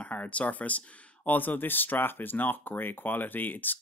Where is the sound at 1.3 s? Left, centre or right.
Left.